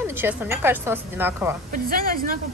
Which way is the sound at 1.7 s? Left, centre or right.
Right.